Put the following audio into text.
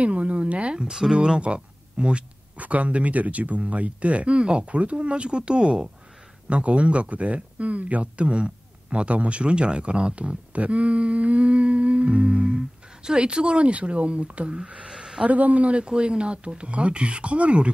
いものをね。それをなんかもう俯瞰で見てる自分がいて、あ、これと同じことをなんか音楽でやってもまた面白いんじゃないかなと思って。それはいつ頃にそれは思ったの？アルバムのレコーディングの後とか？あれ、ディスカバリーのレ